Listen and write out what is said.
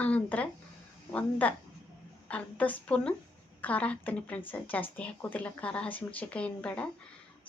ಆನಂತರ ಒಂದು ಅರ್ಧ ಸ್ಪೂನ್ ಖಾರ ಹಾಕ್ತೀನಿ ಫ್ರೆಂಡ್ಸ್. ಜಾಸ್ತಿ ಹಾಕೋದಿಲ್ಲ ಖಾರ, ಹಸಿಮೆಣ್ಸಿನ್ಕಾಯಿ ಏನು ಬೇಡ.